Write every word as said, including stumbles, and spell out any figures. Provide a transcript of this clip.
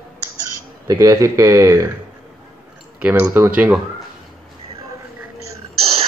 Te quería decir que, que me gustó un chingo.